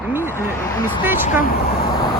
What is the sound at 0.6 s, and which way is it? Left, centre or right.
Speech, centre.